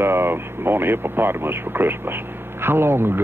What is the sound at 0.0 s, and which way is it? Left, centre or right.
Speech, right.